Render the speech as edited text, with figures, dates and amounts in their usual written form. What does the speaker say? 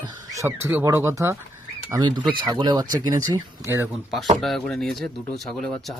সব থেকে বড় কথা, আমি দুটো ছাগলের বাচ্চা কিনেছি। এই দেখুন, 500 টাকা করে নিয়েছে দুটো ছাগলের বাচ্চা।